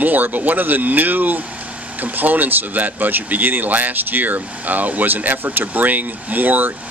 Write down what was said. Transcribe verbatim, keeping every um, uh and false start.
More, but one of the new components of that budget beginning last year uh, was an effort to bring more